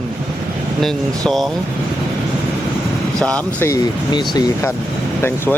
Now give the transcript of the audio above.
1 2 3 4 มี 4 คัน แต่งสวย